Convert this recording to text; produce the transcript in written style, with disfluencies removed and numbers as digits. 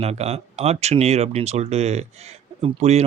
ஆற்று நீர் அப்படின்னு சொல்லிட்டு புரிகிற.